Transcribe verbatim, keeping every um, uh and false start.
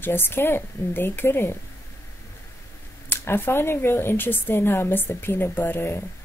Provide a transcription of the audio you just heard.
Just can't, and they couldn't. I find it real interesting how Mister Peanut Butter